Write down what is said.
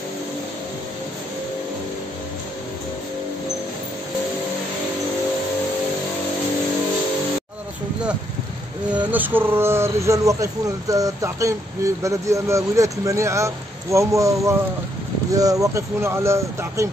على رسول الله. نشكر الرجال الواقفون التعقيم ببلدية ولاية المنيعة، وهم واقفون على تعقيم.